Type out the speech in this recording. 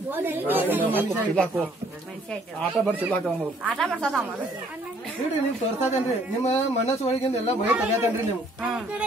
ಆಟ ಬರ್ತಿಲ್ಲ. ಆಟ ಮಾಡ್ಸದ. ನೋಡ್ರಿ, ನೀವು ತೋರ್ಸದೇನ್ರಿ, ನಿಮ್ಮ ಮನಸ್ಸು ಒಳಗಿಂದ ಎಲ್ಲ ಭಯ ತೆಗಿಯತೇನ್ರಿ ನೀವು.